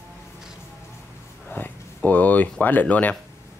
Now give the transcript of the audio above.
Ôi ôi, quá đỉnh luôn em.